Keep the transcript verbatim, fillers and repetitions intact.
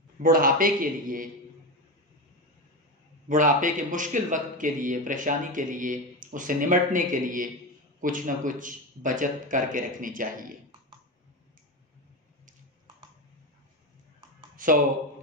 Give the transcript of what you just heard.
बुढ़ापे के लिए, बुढ़ापे के मुश्किल वक्त के लिए, परेशानी के लिए, उससे निमटने के लिए कुछ ना कुछ बचत करके रखनी चाहिए। सो।